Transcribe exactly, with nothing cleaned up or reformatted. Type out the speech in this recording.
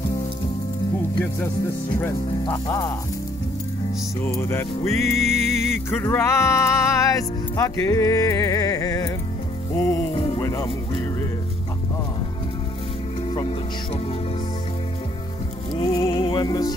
Who gives us the strength, ha ha, so that we could rise again. Oh, when I'm weary, ha ha, from the troubles, oh, and the